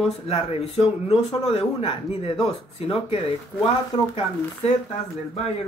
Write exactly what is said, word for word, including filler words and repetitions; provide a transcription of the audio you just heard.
La revisión no solo de una ni de dos, sino que de cuatro camisetas del Bayern.